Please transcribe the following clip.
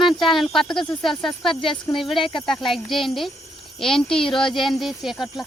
మన ఛానల్ కొత్తగా చూసారు సబ్స్క్రైబ్ చేసుకుని వీడియో లైక్ చేయండి. ఏంటి ఈరోజు ఏంది చీకట్లో?